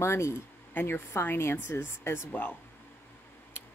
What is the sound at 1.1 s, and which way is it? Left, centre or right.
Speech, left.